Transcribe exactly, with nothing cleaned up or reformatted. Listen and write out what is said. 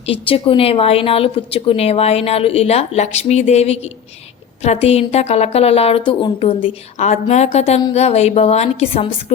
ఇచ్చుకునే వాయినాలు, పుచ్చుకునే వాయినాలు, ఇలా లక్ష్మీదేవి ప్రతి ఇంట కళకళలాడుతూ ఉంటుంది. ఆధ్యాత్మికంగా వైభవానికి సంస్కృతి.